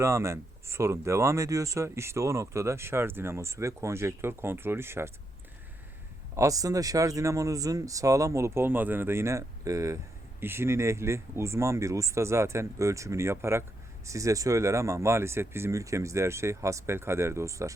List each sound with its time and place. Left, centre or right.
0.0 s speech: centre
6.3 s speech: centre